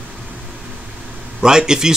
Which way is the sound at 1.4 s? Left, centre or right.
Centre.